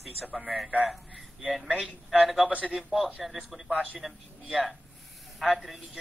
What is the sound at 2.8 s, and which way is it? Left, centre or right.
Speech, centre.